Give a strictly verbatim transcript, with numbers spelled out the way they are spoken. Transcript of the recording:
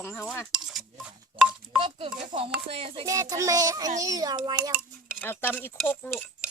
ของเขาอ่ะ ก็เกือบจะของมาเซ่ แม่ทำไมอันนี้เหลือไว้อ่ะ เอาตำอีโคกลูก